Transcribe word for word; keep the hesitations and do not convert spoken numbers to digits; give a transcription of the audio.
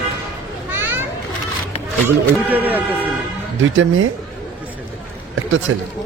এগুলো দুইটা মেয়ে, একটা ছেলে।